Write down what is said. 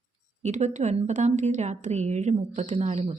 29-ാം തീയതി രാത്രി 7:34 മുതൽ.